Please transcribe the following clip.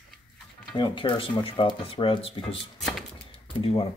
We don't care so much about the threads because we do want to